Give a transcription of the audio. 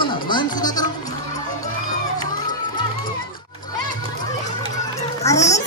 Line सीधा करो। अरे।